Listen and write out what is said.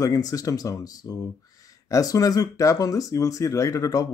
Again, system sounds. So as soon as you tap on this, you will see right at the top